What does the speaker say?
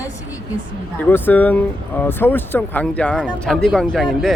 있겠습니다. 이곳은 서울시청 광장 잔디광장인데.